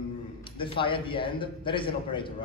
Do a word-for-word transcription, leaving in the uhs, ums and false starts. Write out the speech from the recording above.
The phi at the end, that is an operator, right?